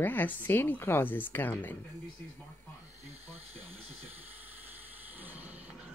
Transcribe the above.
Santa Claus is coming. NBC's Mark Potter in Clarksdale, Mississippi.